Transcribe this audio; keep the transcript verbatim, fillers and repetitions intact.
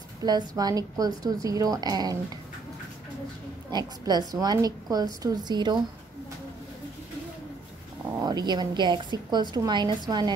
Plus one equals to zero and x plus one equals to zero, और ये बन गया x equals to minus one.